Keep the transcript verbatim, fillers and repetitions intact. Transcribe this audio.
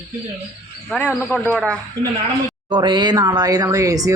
വേണേ ഒന്ന് കൊണ്ടുപോടാ. കുറേ നാളായി നമ്മൾ എ സി.